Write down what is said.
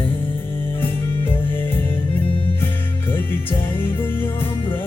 บ่เห็น เคยปิดใจบ่ยอมรับ